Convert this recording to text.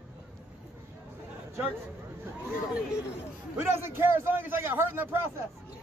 Jerks. Who doesn't care as long as I get hurt in the process?